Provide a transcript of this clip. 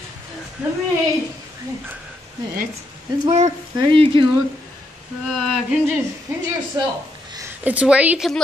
Let me. It's where you can look. Into yourself. It's where you can look.